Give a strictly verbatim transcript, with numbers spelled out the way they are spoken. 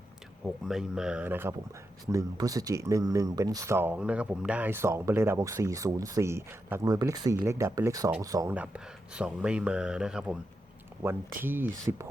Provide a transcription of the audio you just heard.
หกไม่มานะครับผมหนึ่งพฤศจิหนึ่ง หนึ่งเป็นสองนะครับผมได้สองไปเลยดับหกสี่ศูนย์สี่หลักหน่วยเป็นเลขสี่เลขดับเป็นเลขสอง สองดับสองไม่มานะครับผม วันที่